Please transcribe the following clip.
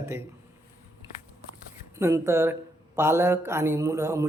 जाते. नंतर पालक आणि मुलं.